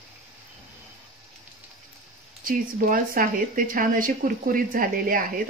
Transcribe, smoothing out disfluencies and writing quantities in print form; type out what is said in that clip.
चीज बॉल्स आहेत ते छान असे कुरकुरीत झालेले आहेत.